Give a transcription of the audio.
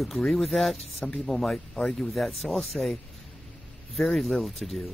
Agree with that. Some people might argue with that. So I'll say very little to do.